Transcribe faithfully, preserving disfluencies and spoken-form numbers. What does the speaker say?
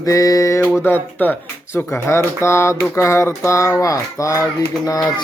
देव दत्त, सुखहर्ता दुःखहर्ता वार्ता विघ्नाची.